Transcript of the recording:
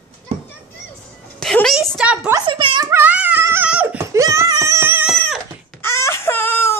Please stop bussing me around! Ah! Ow!